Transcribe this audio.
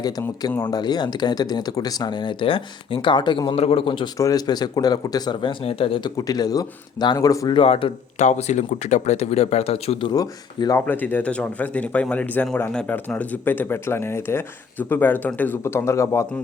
అయితే ముఖ్యంగా ఉండాలి. అందుకనైతే దీని అయితే కుట్టిస్తున్నాను నేనైతే. ఇంకా ఆటోకి ముందర కూడా కొంచెం స్టోరేజ్ స్పేస్ ఎక్కువ ఇలా కుట్టేస్తారు ఫ్రెండ్స్. నేనైతే అదైతే కుట్టిలేదు. దాన్ని కూడా full auto top ceiling కుట్టేటప్పుడు అయితే వీడియో పెడతా చూద్దురు. ఈ లోపల అయితే ఇదైతే చూడండి ఫ్రెండ్స్. దీనిపై మళ్ళీ డిజైన్ కూడా అన్నయ్య పెడుతున్నాడు. జుప్పు అయితే పెట్టలే నేనైతే. జుప్పు పెడుతుంటే జుప్పు తొందరగా పోతుంది.